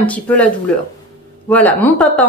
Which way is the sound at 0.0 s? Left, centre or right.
Centre.